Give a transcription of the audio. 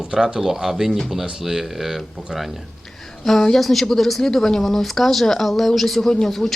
Втратило, а винні понесли покарання. Ясно, що буде розслідування, воно скаже, але вже сьогодні озвучу.